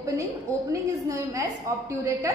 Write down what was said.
Opening is known as obturator.